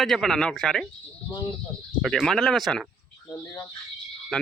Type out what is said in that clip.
చెప్పండి అన్న ఒకసారి. ఓకే, మండలం వస్తాను.